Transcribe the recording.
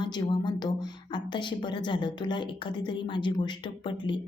जीवा म्हणतो, आत्ताशी बरं झालं तुला एखादी तरी माझी गोष्ट पटली.